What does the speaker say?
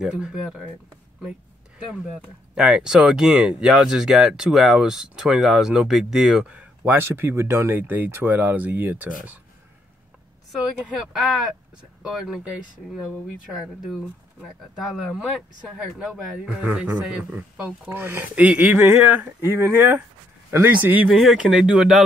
Do better and make them better. All right. So again, y'all just got 2 hours, $20, no big deal. Why should people donate their $12 a year to us? So it can help our organization, you know, what we trying to do. Like $1 a month shouldn't hurt nobody. You know, they say 4 quarters. Even here? Even here? Alicia, even here, can they do $1?